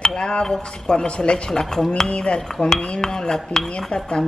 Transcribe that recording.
Clavos, cuando se le eche la comida, el comino, la pimienta también.